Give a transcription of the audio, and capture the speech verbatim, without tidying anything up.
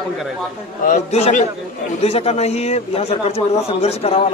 करायचं आहे. उद्योजक उद्योजकांनाही या सरकारच्या विरोधात संघर्ष करावा.